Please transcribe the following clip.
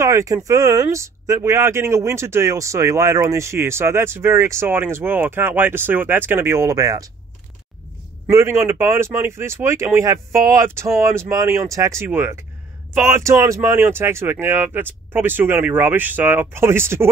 Also confirms that we are getting a winter DLC later on this year, so that's very exciting as well. I can't wait to see what that's going to be all about. Moving on to bonus money for this week, and we have 5 times money on Taxiwork. 5 times money on Taxiwork. Now, that's probably still going to be rubbish, so I probably still